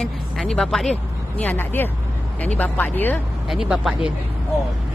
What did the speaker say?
Yang ni bapak dia. Ni anak dia. Yang ni bapak dia. Yang ni bapak dia.